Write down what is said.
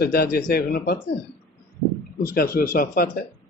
Dad este în parte? उसका sufate.